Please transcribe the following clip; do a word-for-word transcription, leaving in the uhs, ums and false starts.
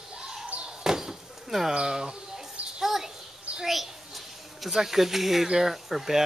No. Killed it. Great. Is that good behavior or bad?